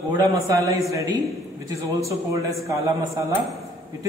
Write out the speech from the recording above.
Goda masala is ready, which is also called as Kala masala. It